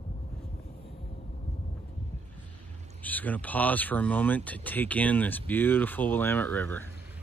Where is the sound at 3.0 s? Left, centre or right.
Centre.